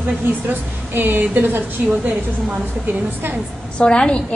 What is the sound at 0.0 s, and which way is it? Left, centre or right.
A woman's voice, right.